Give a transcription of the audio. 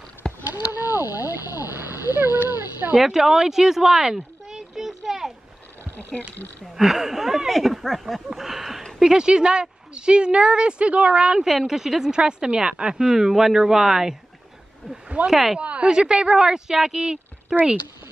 I don't know. I like them all. Either Willow or Stella. You have to only choose one. Please choose Finn. I can't choose Finn. Because she's not, she's nervous to go around Finn because she doesn't trust him yet. Wonder why. Wonder why. Who's your favorite horse, Jackie? 3.